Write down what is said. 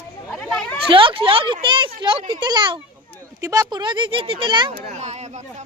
श्लोक, श्लोक इथे, श्लोक तिथे लाव. ती बा पूर्व तिथे लाव.